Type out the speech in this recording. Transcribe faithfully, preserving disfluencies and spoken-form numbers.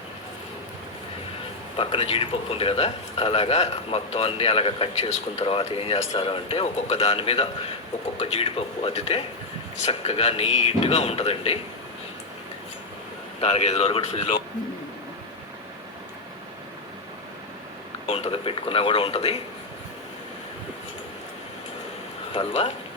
పక్కన జీడిపప్పు ఉంది కదా, అలాగా మొత్తం అన్నీ అలాగా కట్ చేసుకున్న తర్వాత ఏం చేస్తారు అంటే ఒక్కొక్క దాని మీద ఒక్కొక్క జీడిపప్పు అద్దితే చక్కగా నీట్గా ఉంటుందండి. నాలుగైదు రోజులు కూడా ఫ్రిడ్జ్లో ఉంటుంది, పెట్టుకున్నా కూడా ఉంటుంది హల్వా.